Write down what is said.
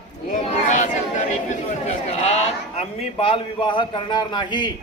व मुलगा असेल तर 21 वर्षाच्या आत. आम्ही बालविवाह करणार नाही.